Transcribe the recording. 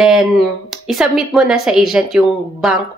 Then, isubmit mo na sa agent yung bank.